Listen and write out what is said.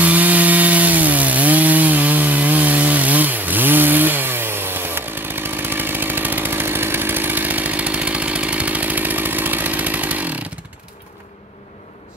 (no speech)